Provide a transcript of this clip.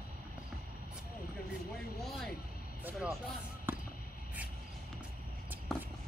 Oh, it's gonna be way wide. 7 off. Shot.